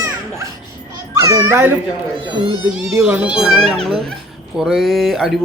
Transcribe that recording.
അപ്പോൾ എന്തായാലും നിങ്ങളിത് വീഡിയോ കാണും. ഞങ്ങൾ കുറേ അടിപൊളി.